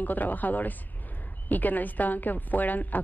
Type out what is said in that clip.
Trabajadores y que necesitaban que fueran a